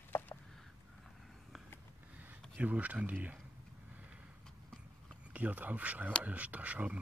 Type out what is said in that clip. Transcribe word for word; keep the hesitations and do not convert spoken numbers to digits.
Hier, wo ich dann die Gier drauf schrauben.